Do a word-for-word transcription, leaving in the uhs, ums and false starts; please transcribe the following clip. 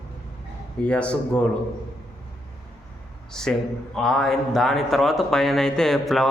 Yes గోలు same. దాని తర్వాత పైన అయితే ఫ్లవర్.